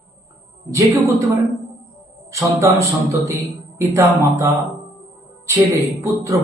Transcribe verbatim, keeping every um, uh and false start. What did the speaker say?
যে কেউ করতে পারেন। সন্তান সন্ততি, পিতা মাতা, ছেলে পুত্র।